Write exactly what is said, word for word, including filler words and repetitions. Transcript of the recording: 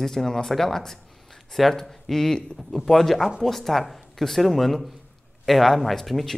Existem na nossa galáxia, certo? E pode apostar que o ser humano é a mais primitiva.